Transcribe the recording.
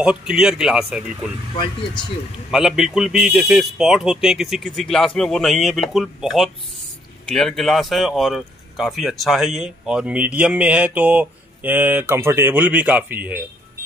बहुत क्लियर गिलास है, बिल्कुल क्वालिटी अच्छी होती है, मतलब बिल्कुल भी जैसे स्पॉट होते हैं किसी किसी गिलास में वो नहीं है, बिल्कुल बहुत क्लियर गिलास है और काफ़ी अच्छा है ये। और मीडियम में है तो कंफर्टेबल भी काफ़ी है।